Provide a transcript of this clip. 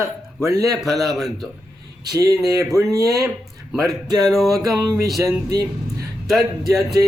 ಒಳ್ಳೆಯ ಫಲ ಬಂತು. ಕ್ಷೀಣೆ ಪುಣ್ಯೇ ಮರ್ತ್ಯಲೋಕಂ ವಿಶಂತಿ ತದ್ಯಥೇ.